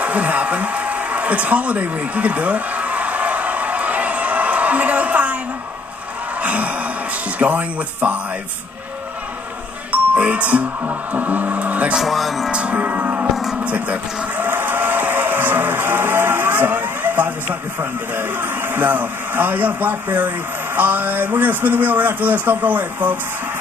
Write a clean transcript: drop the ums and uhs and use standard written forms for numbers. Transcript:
It can happen. It's holiday week. You can do it. I'm going to go with 5. She's going with 5. 8. Next one, 2. Take that. Sorry. Sorry. 5 is not your friend today. No. You got a BlackBerry. We're going to spin the wheel right after this. Don't go away, folks.